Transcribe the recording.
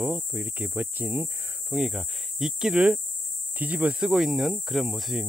또 이렇게 멋진 송이가 이끼를 뒤집어 쓰고 있는 그런 모습입니다.